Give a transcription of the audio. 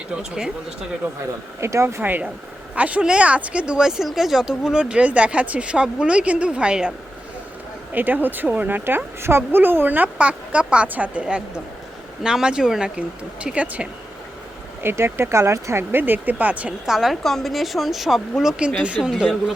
এটাও 650 টাকা, এটাও ভাইরাল। এটাও ভাইরাল। আসলে আজকে দুবাই সিল্কের যতগুলো ড্রেস দেখাচ্ছি সবগুলোই কিন্তু ভাইরাল। এটা হচ্ছে ওড়নাটা, সবগুলো ওড়না পাক্কা 5 হাতের, একদম নামাজি ওড়না কিন্তু, ঠিক আছে। এটা একটা কালার থাকবে, দেখতে পাচ্ছেন কালার কম্বিনেশন সবগুলো কিন্তু সুন্দর। ডিজাইনগুলো।